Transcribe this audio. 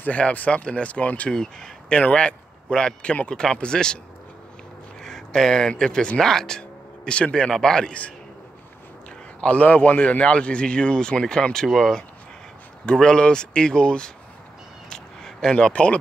To have something that's going to interact with our chemical composition. And if it's not, it shouldn't be in our bodies. I love one of the analogies he used when it comes to gorillas, eagles, and polar